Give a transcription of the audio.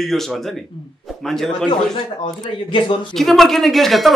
भन्छ नि मान्छेलाई। हजुरलाई यो गेस गर्नुहोस्। किन म किन गेस गर्?